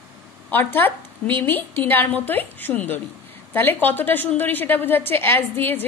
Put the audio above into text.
অর্থাৎ মিমি টিনার মতোই সুন্দরী। তাহলে কতটা সুন্দরী সেটা বোঝাচ্ছে অ্যাজ দিয়ে, যে।